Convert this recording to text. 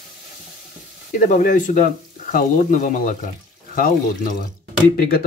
И добавляю сюда холодного молока. Холодного. При приготовлении